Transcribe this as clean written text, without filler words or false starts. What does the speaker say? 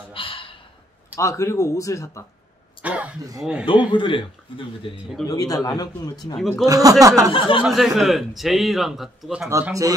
아, 그리고 옷을 샀다. 너무 부들해요. 부들부들해. 여기다 라면 국물 튀면 안 이거 돼. 검은색은 제이랑 똑같은. 아, 제이.